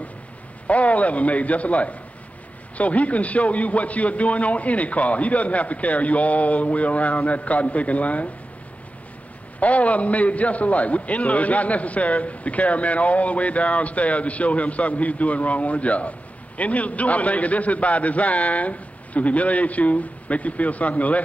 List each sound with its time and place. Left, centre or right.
0.7 s a man's voice: left
9.6 s a man's voice: left